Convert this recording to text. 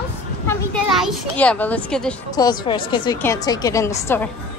Can we get ice cream? Yeah, but let's get the clothes first because we can't take it in the store.